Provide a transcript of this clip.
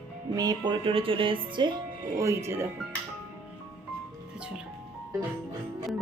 মেয়ে পড়ে টরে চলে এসছে, ওই যে দেখো। তো চলো।